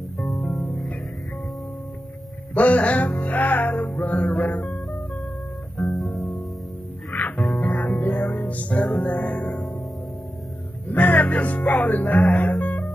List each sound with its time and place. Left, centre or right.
2.5 s music: left
5.8 s guitar: centre
7.2 s music: left
10.9 s music: left